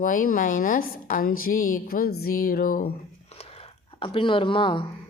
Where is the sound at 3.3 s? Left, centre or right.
Left.